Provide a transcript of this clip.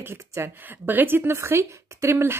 الكتان. بغيتي تنفخي كثري من.